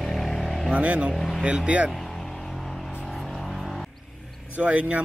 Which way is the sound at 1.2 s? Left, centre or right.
Centre.